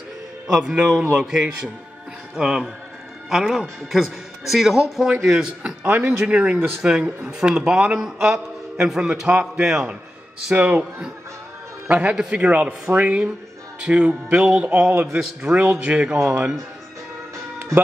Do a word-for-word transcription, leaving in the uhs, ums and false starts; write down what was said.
of known location. Um, I don't know, because see, the whole point is I'm engineering this thing from the bottom up and from the top down. So I had to figure out a frame to build all of this drill jig on.